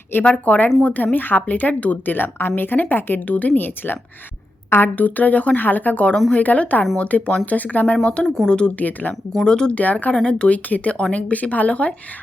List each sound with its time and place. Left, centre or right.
0.3 s a woman's voice: left
8.8 s speech: left
9.3 s speech: centre
9.8 s speech: left